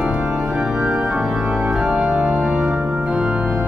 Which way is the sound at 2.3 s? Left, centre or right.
Centre.